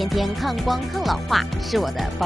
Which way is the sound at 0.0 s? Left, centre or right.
Centre.